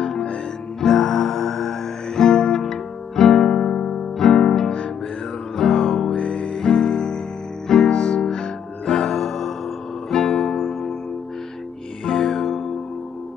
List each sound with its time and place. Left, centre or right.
0.0 s music: left
6.1 s music: left; by 11.0 s centre
12.0 s music: centre